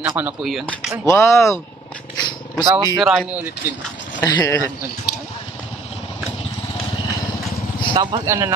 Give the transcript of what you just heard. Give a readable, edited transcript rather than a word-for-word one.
Ako na po yun. Ay, Wow! Mas bitin. tapos si Rani ulit yun. Rani ulit yun. Tapos ano na.